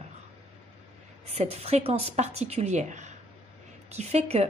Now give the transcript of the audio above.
Cette fréquence particulière qui fait que